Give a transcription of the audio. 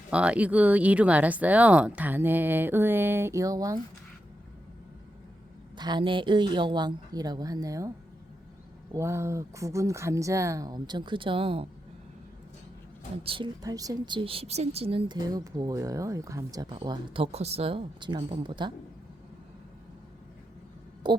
아, 이거 이름 알았어요. 단해의 여왕. 단해의 여왕이라고 하네요. 와, 굵은 감자 엄청 크죠? 한 7, 8cm, 10cm는 되어 보여요. 이 감자 봐. 와, 더 컸어요. 지난번보다. 꽃.